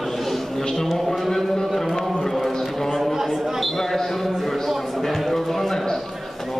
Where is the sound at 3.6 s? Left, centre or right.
Centre.